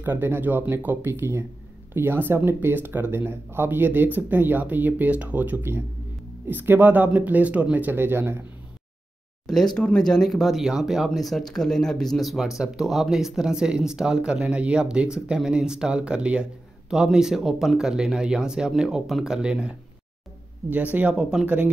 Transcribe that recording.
कर देना जो आपने कॉपी की है। तो यहाँ से आपने पेस्ट कर देना है। आप ये देख सकते हैं यहाँ पे ये पेस्ट हो चुकी हैं। इसके बाद आपने प्ले स्टोर में चले जाना है। प्ले स्टोर में जाने के बाद यहाँ पे आपने सर्च कर लेना है बिज़नेस व्हाट्सएप। तो आपने इस तरह से इंस्टॉल कर लेना है। ये आप देख सकते हैं मैंने इंस्टॉल कर लिया है। तो आपने इसे ओपन कर लेना है। यहाँ से आपने ओपन कर लेना है। जैसे ही आप ओपन करेंगे।